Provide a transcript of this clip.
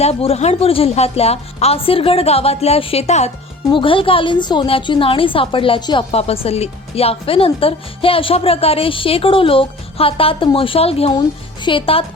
बुरहानपूर जिल्ह्यातल्या आसिरगड गावातल्या शेतात मुघलकालीन सोन्याची नाणी सापडल्याची अफवा पसरली. या अफवेनंतर हे अशा प्रकारे शेकडो लोक हातात मशाल घेऊन शेतात.